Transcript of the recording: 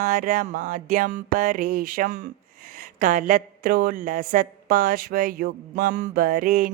परेशं कलत्रोल्लसत्पार्श्वयुग्मं.